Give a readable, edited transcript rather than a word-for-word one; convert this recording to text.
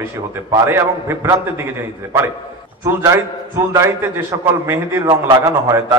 বেশি হতে পারে এবং বিভ্রান্তির দিকে নিয়ে যেতে পারে। চুল দাড়িতে যে সকল মেহেদির রং লাগানো হয় তা